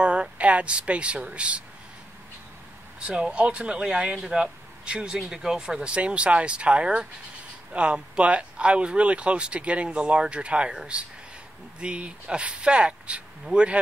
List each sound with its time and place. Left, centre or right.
0.0 s speech: right
3.1 s speech: right
11.8 s speech: right